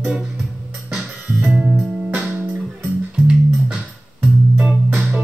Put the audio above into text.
(no speech)